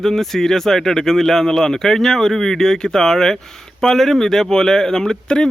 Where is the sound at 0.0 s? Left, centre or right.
Centre.